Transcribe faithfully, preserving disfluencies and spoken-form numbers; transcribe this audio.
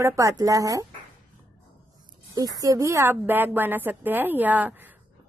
थोड़ा पतला है, इससे भी आप बैग बना सकते हैं या।